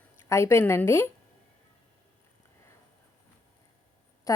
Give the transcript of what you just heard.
అయిపోయిందండి.